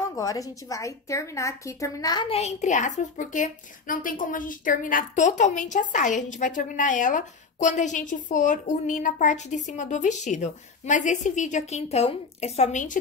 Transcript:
Agora, a gente vai terminar aqui, terminar, né, entre aspas, porque não tem como a gente terminar totalmente a saia. A gente vai terminar ela quando a gente for unir na parte de cima do vestido. Mas esse vídeo aqui, então, é somente